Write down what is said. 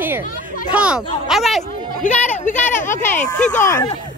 Here. Come. All right. We got it. We got it. Okay. Keep going.